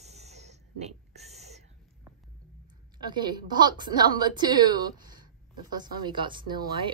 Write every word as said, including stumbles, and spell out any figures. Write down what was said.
Next. Okay, box number two. The first one we got Snow White.